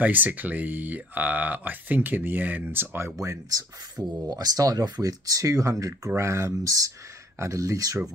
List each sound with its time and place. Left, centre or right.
0.0 s speech: right
3.2 s speech: right
4.0 s speech: right
4.3 s speech: right
7.3 s speech: right